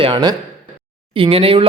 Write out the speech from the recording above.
ആണ്. ഇങ്ങനെയുള്ള.